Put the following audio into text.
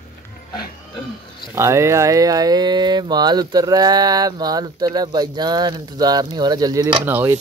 आए आए आए, माल उतर रहा है, माल उतर रहा है भाईजान, इंतजार नहीं हो रहा, जल्दी जल्दी बनाओ। ये।